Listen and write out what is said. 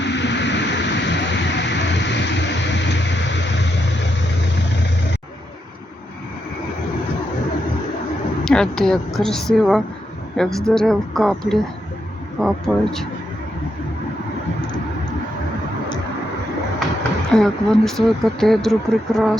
А ти як красиво, як з дерев каплі капають. А як вони свою катедру прикрасили.